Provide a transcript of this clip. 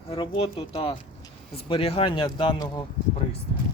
Роботу та зберігання даного пристрою.